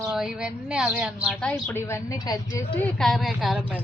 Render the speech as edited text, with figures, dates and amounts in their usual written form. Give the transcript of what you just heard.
ఇవన్నీ అవే అన్నమాట. ఇప్పుడు ఇవన్నీ కట్ చేసి కాకరకాయ కారం పెడతాం.